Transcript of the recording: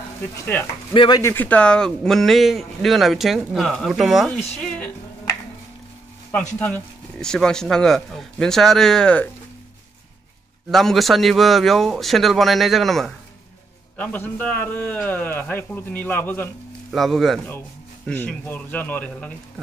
बे फिथाया। बेबायदि फिथा मोननै दोङो ना बिथिं बुटमा? एसे बांसिन थाङो। एसे बांसिन थाङो। बेनिफ्राय आरो दाम गोसानिबो बेयाव सेन्देल बानायनाय जागोन नामा? दाम गोसानि दा आरो हाइ कुवालिटिनि लाबोगोन। लाबोगोन। औ, डिसेम्बर जानुवारि हालागै।